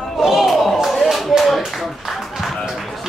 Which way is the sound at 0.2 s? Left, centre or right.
Centre.